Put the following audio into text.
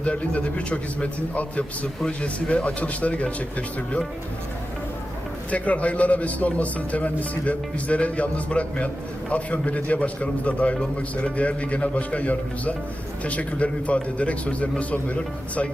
Önderliğinde de birçok hizmetin altyapısı, projesi ve açılışları gerçekleştiriliyor. Tekrar hayırlara vesile olmasını temennisiyle bizlere yalnız bırakmayan Afyon Belediye Başkanımız da dahil olmak üzere değerli Genel Başkan Yardımcımıza teşekkürlerimi ifade ederek sözlerime son veriyorum. Saygı.